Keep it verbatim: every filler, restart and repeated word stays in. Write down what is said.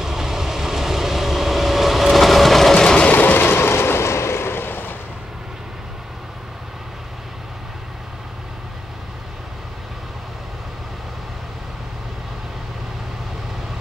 (no speech)